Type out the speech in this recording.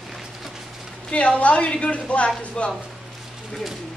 Okay, I'll allow you to go to the black as well.